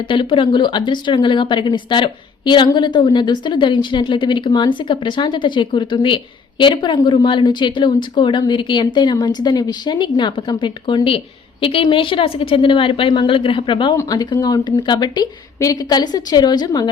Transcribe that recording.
తెలుపు రంగులు అదృష్ట రంగులుగా పరిగణిస్తారు. ఈ రంగులతో ఉన్న దుస్తులు ధరించినట్లయితే వీరికి మానసిక ప్రశాంతత చేకూరుతుంది. ఎరుపు రంగు రుమాలను చేతిలో ఉంచుకోవడం వీరికి ఎంతైనా మంచిదనే విషయాన్ని జ్ఞాపకం పెట్టుకోండి. ఇక ఈ మేషరాశికి చెందిన వారిపై మంగళగ్రహ ప్రభావం అధికంగా ఉంటుంది కాబట్టి వీరికి కలిసొచ్చే రోజు.